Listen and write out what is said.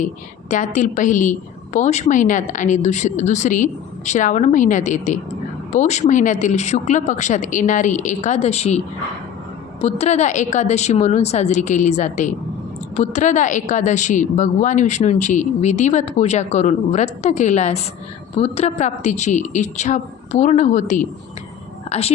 त्यातील पहिली पौष महिन्यात आणि दुसरी श्रावण महिन्यात येते. पौष महिन्यातील शुक्ल पक्षात येणारी एकादशी पुत्रदा एकादशी म्हणून साजरी केली जाते. पुत्रदा एकादशी भगवान विष्णूंची विधिवत पूजा करून व्रत केल्यास पुत्रप्राप्तीची इच्छा पूर्ण होती अशी.